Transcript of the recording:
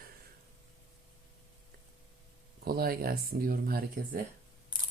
Kolay gelsin diyorum herkese.